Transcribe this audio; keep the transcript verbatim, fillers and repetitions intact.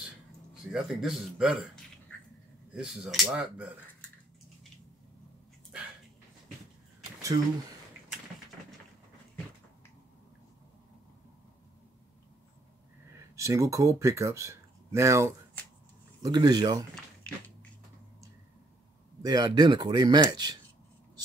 See, I think this is better. This is a lot better. Two single coil pickups. Now, look at this, y'all. They are identical. They match.